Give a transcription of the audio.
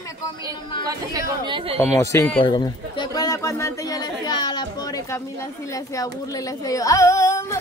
¿Cuánto se comió ese día? Como 5 se comió. ¿Se acuerda cuando antes yo le hacía a la pobre Camila así, le hacía burla y le hacía yo? ¡Ah!